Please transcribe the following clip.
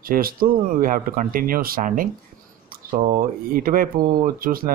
చేస్తూ we have to continue sanding. So ఇటువైపు చూసిన.